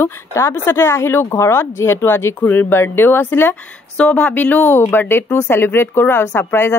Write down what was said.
তাৰপিছতে আহিলোঁ ঘৰত, যিহেতু আজি খুৰীৰ বাৰ্থডেও আছিলে। চ' ভাবিলোঁ বাৰ্থডেটো চেলিব্ৰেট কৰোঁ আৰু ছাৰপ্ৰাইজ।